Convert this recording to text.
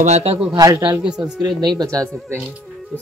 माता को घास डाल के संस्कृत नहीं बचा सकते हैं। तो।